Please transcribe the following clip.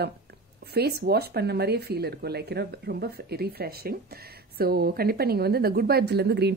Face wash பண்ண மாதிரியே feel இருக்கும். லைக் ரொம்ப ரீஃப்ரெஷிங். ஸோ கண்டிப்பாக நீங்கள் வந்து இந்த குட் வைப்ஸ்லேருந்து க்ரீன்.